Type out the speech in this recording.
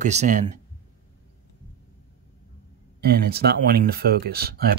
Focus in, and it's not wanting to focus. I